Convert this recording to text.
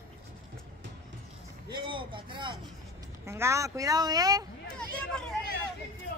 Diego, para atrás. Venga, cuidado, ¿eh?